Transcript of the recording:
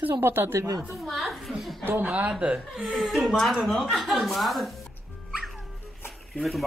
Vocês vão botar a TV? Tomada. Tomada. Tomada não, tomada. Quem vai tomar?